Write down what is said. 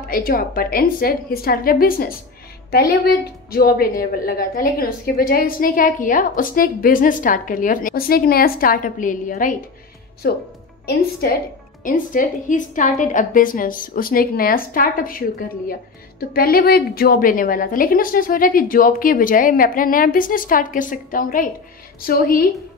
A job, but instead he started a business. पहले वो एक जॉब लेने लगा था, लेकिन उसके बजाय उसने क्या किया? उसने एक बिजनेस स्टार्ट कर लिया और उसने एक नया स्टार्टअप ले लिया, right? So instead he started a business. उसने एक नया स्टार्टअप शुरू कर लिया। तो पहले वो एक जॉब लेने वाला था, लेकिन उसने सोचा कि जॉब के बजाय मैं अपना नया बिजनेस स्टार्ट कर सकता हूँ, राइट? सो ही